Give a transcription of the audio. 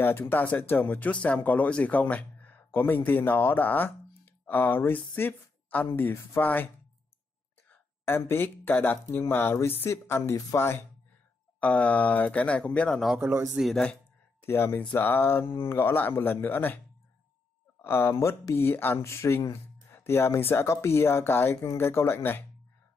Chúng ta sẽ chờ một chút xem có lỗi gì không này. Của mình thì nó đã receive undefined, npx cài đặt nhưng mà receive undefined. Cái này không biết là nó có lỗi gì đây. Thì mình sẽ gõ lại một lần nữa này. Must be unstring. Thì mình sẽ copy cái câu lệnh này.